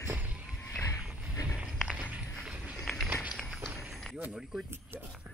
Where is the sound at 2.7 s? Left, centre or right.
Centre.